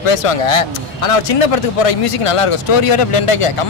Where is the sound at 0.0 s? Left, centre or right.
Left.